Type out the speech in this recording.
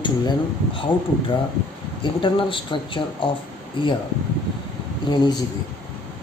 To learn how to draw internal structure of ear in an easy way.